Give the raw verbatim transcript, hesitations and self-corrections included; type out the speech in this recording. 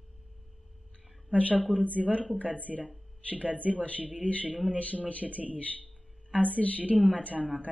Vatsvakurudzi vari kugadzira zvigadzirwa zviviri zviri mune chimwe chete izvi, asi zviri mumatanho.